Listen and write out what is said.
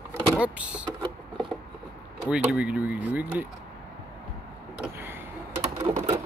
Ups. Wiggly, wiggly, wiggly, wiggly.